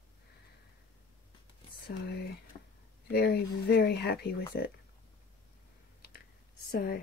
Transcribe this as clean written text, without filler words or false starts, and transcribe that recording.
So very, very happy with it. So